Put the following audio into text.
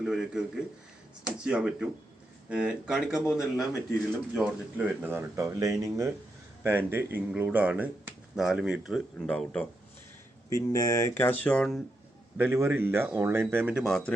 വരെയൊക്കെ നിങ്ങൾക്ക് സ്റ്റിച്ച് ചെയ്യാൻ പറ്റും. കാണിക്കാൻ പോകുന്ന എല്ലാ മെറ്റീരിയലും ജോർജറ്റിൽ വരുന്നതാണ് കേട്ടോ. Lining pant ഇൻക്ലൂഡാണ്. 4 മീറ്റർ ഉണ്ടാവും കേട്ടോ. പിന്നെ cash on delivery ഇല്ല, ഓൺലൈൻ പേയ്മെൻറ്റ് മാത്രമേ.